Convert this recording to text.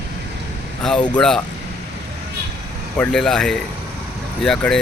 हा उघडा पडलेला आहे. याकडे.